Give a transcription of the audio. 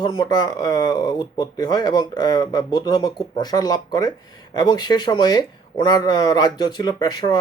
ধর্মটা উৎপত্তি হয় এবং বৌদ্ধ ধর্ম খুব প্রসার লাভ করে। এবং সে সময়ে ওনার রাজ্য ছিল পেশোয়া।